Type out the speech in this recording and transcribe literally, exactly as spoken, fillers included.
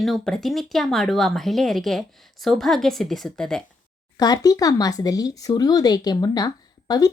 ಪ್ರತಿನಿತ್ಯ ಮಾಡುವ ಮಹಿಳೆಯರಿಗೆ ಸೌಭಾಗ್ಯ ಸಿದ್ಧಿಸುತ್ತದೆ. ಕಾರ್ತೀಕ ಮಾಸದಲ್ಲಿ ಸೂರ್ಯೋದಯಕ್ಕೆ ಮುನ್ನ ಪವಿತ್ರ.